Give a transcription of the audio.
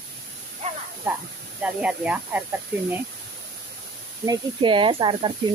Kita lihat ya air terjunnya. Niki guys, air terjun.